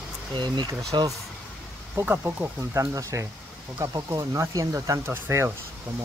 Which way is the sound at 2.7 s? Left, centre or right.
Right.